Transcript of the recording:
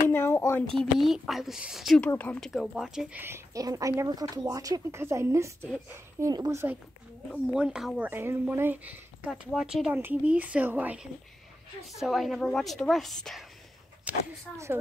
Came out on TV, I was super pumped to go watch it, and I never got to watch it because I missed it, and it was like 1 hour in when I got to watch it on TV, so I never watched the rest. So.